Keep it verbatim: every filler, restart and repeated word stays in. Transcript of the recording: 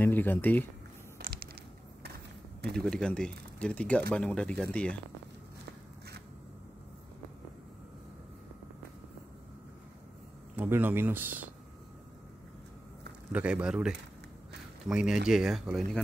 Ini diganti, ini juga diganti. Jadi tiga ban yang udah diganti ya. Mobil no minus, udah kayak baru deh. Cuma ini aja ya, kalau ini kan.